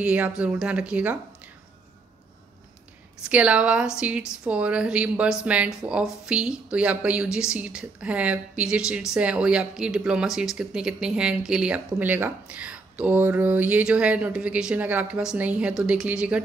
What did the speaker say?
ये आप ज़रूर ध्यान रखिएगा। इसके अलावा seats for reimbursement of fee, तो ये आपका यूजी सीट है, पीजी सीट्स हैं और ये आपकी डिप्लोमा सीट्स कितनी कितनी हैं इनके लिए आपको मिलेगा। तो और ये जो है नोटिफिकेशन अगर आपके पास नहीं है तो देख लीजिएगा।